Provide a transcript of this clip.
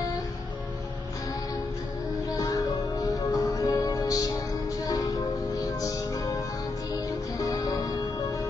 바람 불어 오늘 ocean drive 지금 어디로 가?